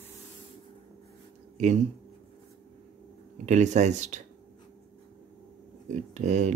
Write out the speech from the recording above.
In italicized.